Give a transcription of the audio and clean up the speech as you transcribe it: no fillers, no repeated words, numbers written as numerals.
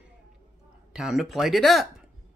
Time to plate it up.